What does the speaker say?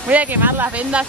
Voy a quemar las vendas.